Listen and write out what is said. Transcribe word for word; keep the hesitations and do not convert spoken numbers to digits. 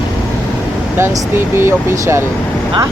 Dance T V Official. Ha?